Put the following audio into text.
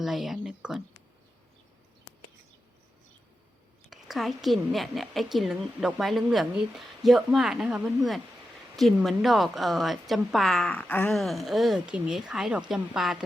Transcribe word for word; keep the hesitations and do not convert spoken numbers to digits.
อะไรอะนึกก่อน คล้ายๆกลิ่นเนี่ยเนี่ยไอ้กลิ่นเหลืองดอกไม้เหลืองๆนี่เยอะมากนะคะเพื่อนๆ กลิ่นเหมือนดอกเอ่อจำปา เออเออกลิ่นคล้ายๆดอกจำปาแต่